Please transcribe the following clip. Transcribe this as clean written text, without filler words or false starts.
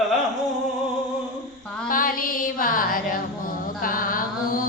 పాలివారము కాము.